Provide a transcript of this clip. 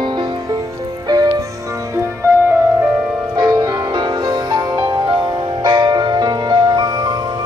(no speech)